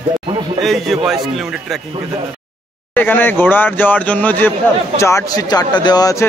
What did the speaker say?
এই যে 22 kilometre trekking Kedarnath. এখানে ঘোড়ার যাওয়ার জন্য যে চার্ট, সেই চার্টটা দেওয়া আছে।